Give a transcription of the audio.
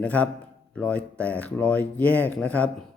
นะครับ รอยแตกรอยแยกนะครับ